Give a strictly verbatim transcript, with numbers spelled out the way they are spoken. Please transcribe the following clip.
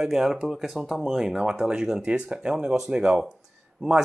Ganharam pela questão do tamanho, né? Uma tela gigantesca é um negócio legal. Mas